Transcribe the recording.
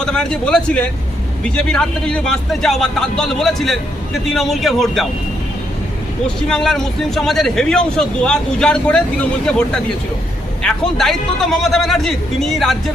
মমতা ব্যানার্জি বলেছিলেন বিজেপির হাত থেকে যদি বাঁচতে চাও, বা তার দল বলেছিলেন যে তৃণমূলকে ভোট দাও। পশ্চিমবাংলার মুসলিম সমাজের হেভি অংশ দুহাত উজাড় করে তৃণমূলকে ভোটটা দিয়েছিল। এখন দায়িত্ব তো মমতা ব্যানার্জি, তিনি রাজ্যের।